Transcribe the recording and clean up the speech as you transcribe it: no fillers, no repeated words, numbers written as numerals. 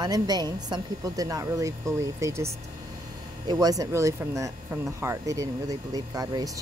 Not in vain. Some people did not really believe. It wasn't really from the heart. They didn't really believe God raised